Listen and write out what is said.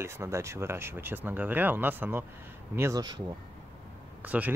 На даче выращивать, честно говоря, у нас оно не зашло. К сожалению.